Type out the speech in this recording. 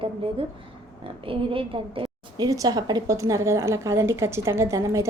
లేదు. ఇదేంటంటే నిరుత్సాహపడిపోతున్నారు కదా, అలా కాదండి. ఖచ్చితంగా ధనం అయితే.